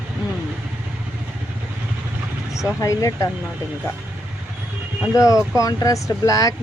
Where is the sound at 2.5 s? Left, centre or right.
Left.